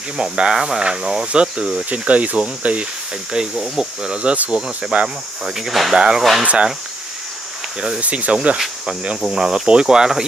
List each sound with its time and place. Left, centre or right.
0.2 s speech: centre
1.9 s speech: right
3.3 s speech: centre
5.4 s cricket: centre
6.4 s speech: right
8.0 s speech: right
9.3 s speech: centre